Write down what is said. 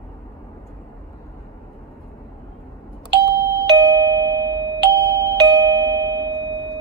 (no speech)